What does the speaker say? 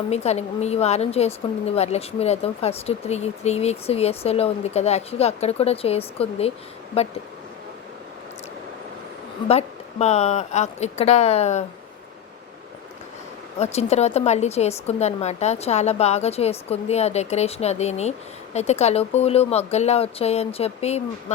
Mummy ఈ వారం చేసుకుంటుంది వరలక్ష్మి వ్రతం. ఫస్ట్ 3 వీక్స్ యుఎస్ఏలో ఉంది కదా, యాక్చువల్గా అక్కడ కూడా చేసుకుంది. బట్ మా ఇక్కడ వచ్చిన తర్వాత మళ్ళీ చేసుకుందనమాట. చాలా బాగా చేసుకుంది ఆ డెకరేషన్ అదిని. అయితే కలువ పువ్వులు మొగ్గల్లా వచ్చాయని చెప్పి.